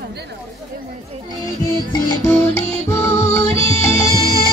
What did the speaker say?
লেগেছে বনে বনে।